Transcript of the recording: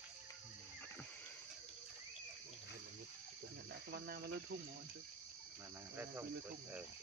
ដាក់ស្វាណាមកលើធុងហ្មង ណាណាតែធំ។